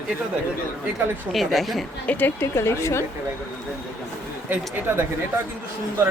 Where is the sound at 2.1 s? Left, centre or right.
Left.